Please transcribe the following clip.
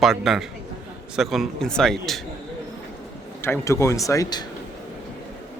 Partner. এখন inside, time to go inside.